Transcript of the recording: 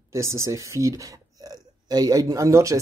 This is a feed. I'm not a